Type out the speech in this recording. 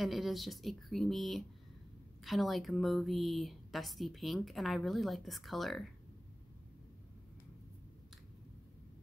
And it is just a creamy, kind of like mauvey, dusty pink, and I really like this color.